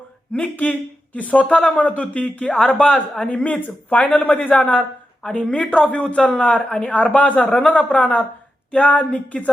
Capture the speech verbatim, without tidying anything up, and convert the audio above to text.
निक्की ती स्वतःला म्हणत होती की अरबाज आणि मीच फायनलमध्ये जाणार आणि मी ट्रॉफी उचलणार आणि अरबाज हा रनरअप राहणार. त्या निक्कीचा.